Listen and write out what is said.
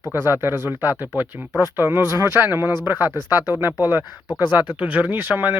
Показати результати потім. Просто, ну, звичайно, можна збрехати, стати одне поле, показати тут жирніше в мене.